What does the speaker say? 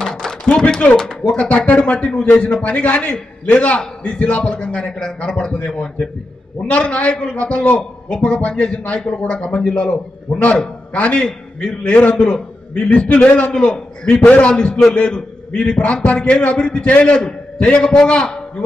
చూపించు ఒక తట్టడి మట్టి నువ్వు చేసిన పని కానీ లేదా నీ శిలాఫలకం కానీ ఎక్కడైనా కనపడుతుందేమో అని చెప్పి. ఉన్నారు నాయకులు, గతంలో గొప్పగా పనిచేసిన నాయకులు కూడా ఖమ్మం జిల్లాలో ఉన్నారు. కానీ మీరు లేరు అందులో, మీ లిస్టు లేదు అందులో, మీ పేరు ఆ లిస్టులో లేదు. మీరు ఈ ప్రాంతానికి ఏమి అభివృద్ధి చేయలేదు. చేయకపోగా.